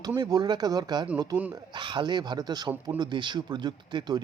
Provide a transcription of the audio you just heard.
প্রথমেই বলে রাখা দরকার, নতুন হালে ভারতের সম্পূর্ণ দেশীয় প্রযুক্তিতে তৈরি।